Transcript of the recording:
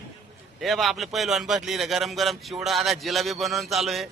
हे बा, आपले पैलवान बसली इथे, गरम गरम चिवडा, आता जिलेबी बनवून चालू आहे.